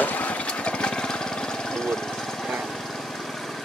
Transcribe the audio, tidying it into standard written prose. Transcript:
4 5។